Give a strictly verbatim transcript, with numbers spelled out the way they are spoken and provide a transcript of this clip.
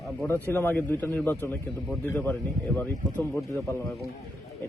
Voter ছিলাম আগে দুইটা নির্বাচনে, কিন্তু ভোট দিতে পারিনি। এবার এই প্রথম ভোট দিতে পারলাম এবং।